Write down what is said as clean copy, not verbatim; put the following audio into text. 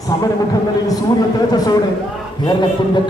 സമരമുഖങ്ങളിൽ സൂര്യ തേജസ്സോടെ കേരളത്തിന്റെ.